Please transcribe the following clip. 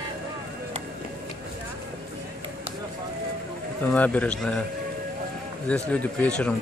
Это набережная. Здесь люди вечером.